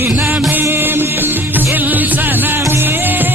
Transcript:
இனமே என் சனமே.